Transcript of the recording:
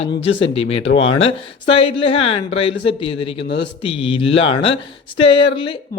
5 സെന്റിമീറ്ററുമാണ്. സൈഡിൽ hand rail set ചെയ്തിരിക്കുന്നത് സ്റ്റീലിലാണ്. സ്റ്റെയറിൽ